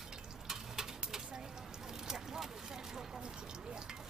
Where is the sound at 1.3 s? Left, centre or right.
Centre.